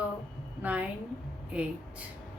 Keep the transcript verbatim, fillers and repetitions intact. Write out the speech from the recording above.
Nine eight.